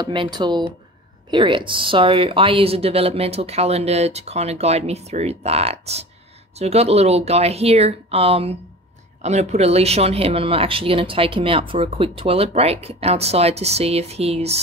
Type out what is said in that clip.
Developmental periods. So I use a developmental calendar to kind of guide me through that. So we've got a little guy here. I'm going to put a leash on him and I'm actually going to take him out for a quick toilet break outside to see if he's